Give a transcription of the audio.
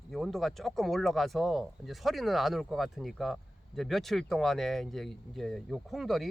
이 온도가 조금 올라가서 이제 서리는 안 올 것 같으니까 이제 며칠 동안에 이제 요 콩들이.